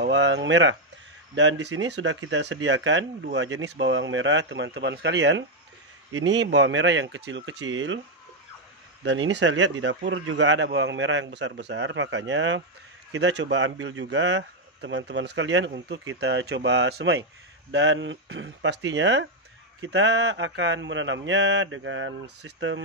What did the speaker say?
Bawang merah. Dan di sini sudah kita sediakan dua jenis bawang merah teman-teman sekalian. Ini bawang merah yang kecil-kecil. Dan ini saya lihat di dapur juga ada bawang merah yang besar-besar, makanya kita coba ambil juga teman-teman sekalian untuk kita coba semai. Dan pastinya kita akan menanamnya dengan sistem.